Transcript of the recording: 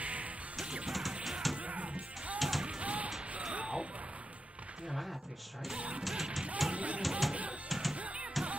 Ow. Damn, I gotta play Striker.